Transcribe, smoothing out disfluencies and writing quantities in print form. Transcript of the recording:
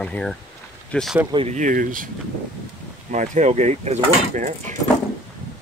Here, just simply to use my tailgate as a workbench.